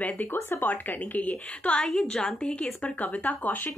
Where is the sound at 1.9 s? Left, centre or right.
Centre.